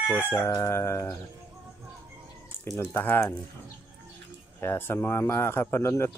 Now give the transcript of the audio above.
Po sa pinuntahan. Kaya sa mga makakapanood nito,